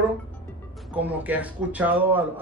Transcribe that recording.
Como que ha escuchado.